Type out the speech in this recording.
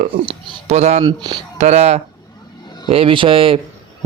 প্রধান তারা এ বিষয়ে।